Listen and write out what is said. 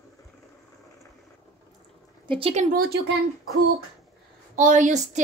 The chicken broth you can cook or you steam.